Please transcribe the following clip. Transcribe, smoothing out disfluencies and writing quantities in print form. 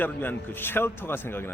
위한 그 shelter가 생각이.